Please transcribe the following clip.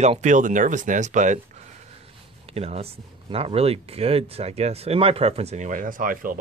Don't feel the nervousness, but you know, it's not really good, I guess. In my preference anyway, that's how I feel about